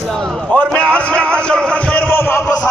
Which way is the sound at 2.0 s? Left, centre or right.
Left.